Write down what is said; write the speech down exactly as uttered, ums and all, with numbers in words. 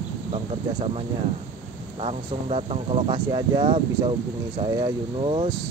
Bang kerjasamanya. Langsung datang ke lokasi aja, bisa hubungi saya Yunus.